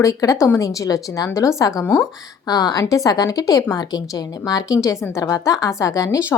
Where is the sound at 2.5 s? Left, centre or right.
Left.